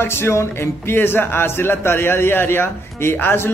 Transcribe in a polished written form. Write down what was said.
Acción, empieza a hacer la tarea diaria y haz.